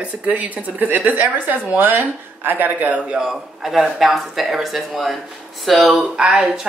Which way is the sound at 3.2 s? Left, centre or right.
Centre.